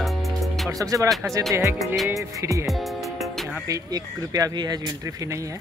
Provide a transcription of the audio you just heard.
और सबसे बड़ा खासियत यह है कि ये फ्री है, यहाँ पे 1 रुपया भी है जो एंट्री फी नहीं है।